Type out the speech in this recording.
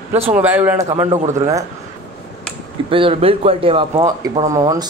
Plus உங்கள் வேல்யூபிளான கமெண்ட்டும் கொடுத்துருங்க. இப்போ இதோட பில்ட் குவாலிட்டியை பார்ப்போம். இப்போ நம்ம ஒன்ஸ்